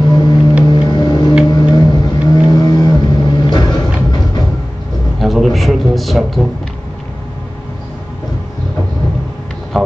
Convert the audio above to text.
Yalnız orada bir şey yoktu, nasıl yaptım?